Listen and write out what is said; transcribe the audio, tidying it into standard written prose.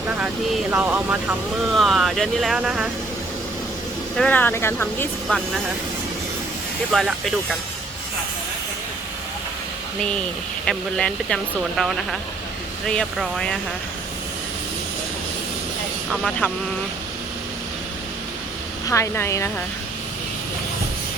นะคะที่เราเอามาทำเมื่อเดือนที่แล้วนะคะ ใช้เวลาในการทำ20 วันนะคะ เรียบร้อยแล้วไปดูกัน นี่ ambulance ประจำศูนย์เรานะคะ เรียบร้อยนะคะ เอามาทำภายในนะคะ